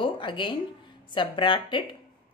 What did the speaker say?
Again subtract it.